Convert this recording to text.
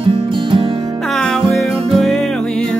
I will dwell in.